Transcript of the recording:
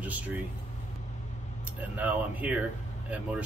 Industry. And now I'm here at Motor